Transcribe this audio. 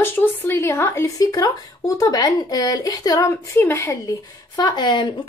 باش توصلي ليها الفكرة، وطبعا الاحترام في محله.